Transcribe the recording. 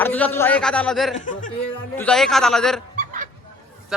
अरे तुझा एक हात आला तर, तुझा एक हात आला तर.